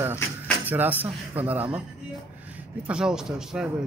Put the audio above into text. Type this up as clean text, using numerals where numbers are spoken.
Терраса, панорама. И, пожалуйста, устраивает.